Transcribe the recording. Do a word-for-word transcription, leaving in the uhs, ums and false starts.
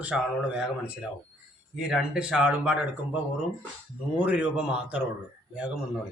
ഷാളുകൾ വേഗം മനസ്സിലാവും. ഈ രണ്ട് ഷാളും പാടെ എടുക്കുമ്പോൾ വെറും നൂറ് രൂപ മാത്രമേ ഉള്ളൂ. വേഗം വന്നോളി.